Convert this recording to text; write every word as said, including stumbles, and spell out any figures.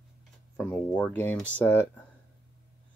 From a war game set.